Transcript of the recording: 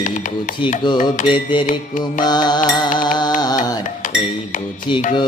বুঝি গো বেদের কুমার, এই বুঝি গো।